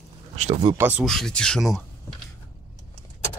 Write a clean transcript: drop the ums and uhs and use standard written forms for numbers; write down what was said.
Чтобы вы послушали тишину.